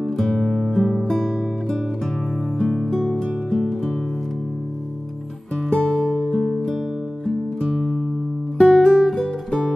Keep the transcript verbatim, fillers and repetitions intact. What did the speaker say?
(no speech)